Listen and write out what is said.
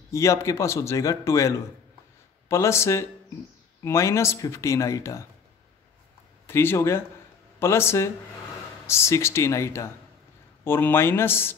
ये आपके पास हो जाएगा 12 plus minus 15 iota, 3 से हो गया, प्लस 16 आइटा और माइनस।